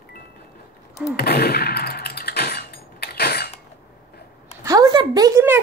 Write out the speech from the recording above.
How is that big man?